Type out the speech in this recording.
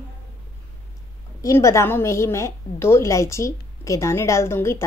इन बादामों में ही मैं 2 इलायची के दाने डाल दूंगी।